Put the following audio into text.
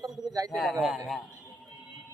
তুমি যাইতে মাঝে মাঝে। হ্যাঁ।